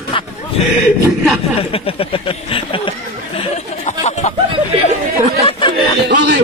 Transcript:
Okay.